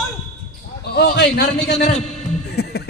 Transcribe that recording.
Okay, narinig ka na rin.